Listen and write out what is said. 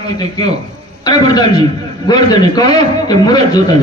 હોય તો કયો. અરે પ્રધાનજી, ગોરદેવને કહો કે મુહૂર્ત જોતા.